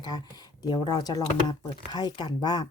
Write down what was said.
คะเดี๋ยวเราจะลองมาเปิดไพ่กันว่า